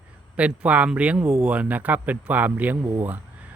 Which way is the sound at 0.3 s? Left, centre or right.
Centre.